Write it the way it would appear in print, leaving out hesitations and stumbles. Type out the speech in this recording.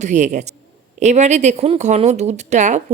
ধুয়ে গেছে। এবারে দেখুন ঘন দুধটা।